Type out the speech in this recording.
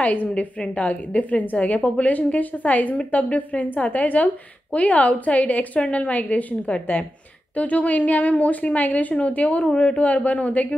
Size में difference आ गया। Population के साइज में तब डिफरेंस आता है जब कोई outside external migration करता है। तो जो इंडिया में मोस्टली माइग्रेशन होती है वो rural to urban होता है।